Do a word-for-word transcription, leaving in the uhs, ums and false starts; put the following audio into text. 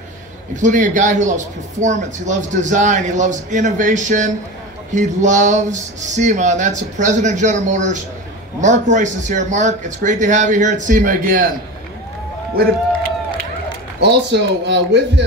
Including a guy who loves performance, he loves design, he loves innovation, he loves SEMA, and that's the president of General Motors, Mark Reuss is here. Mark, it's great to have you here at SEMA again. Way to... Also, uh, with him,